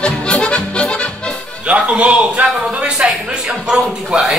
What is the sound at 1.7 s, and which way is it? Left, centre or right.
A man's voice, right.